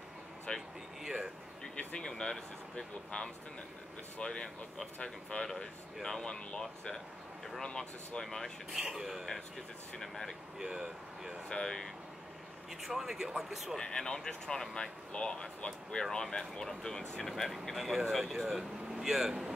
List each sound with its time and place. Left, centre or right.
0.5 s speech: left
1.0 s speech: centre
2.0 s speech: centre
8.2 s speech: centre
8.7 s speech: centre
9.9 s speech: centre
10.6 s speech: centre
11.4 s speech: left
12.8 s speech: centre
13.7 s speech: centre
17.2 s speech: centre